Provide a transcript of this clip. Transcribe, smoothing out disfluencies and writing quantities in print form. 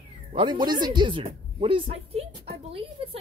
What is a gizzard? What is it? I believe it's